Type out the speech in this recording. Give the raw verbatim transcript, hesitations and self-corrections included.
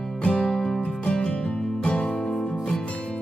(no speech)